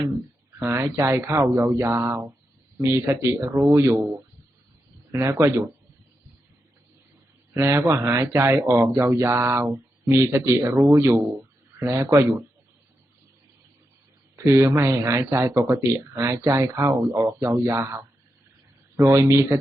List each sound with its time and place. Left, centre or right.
0.6 s speech: right
5.1 s speech: right
7.5 s speech: right
14.3 s speech: right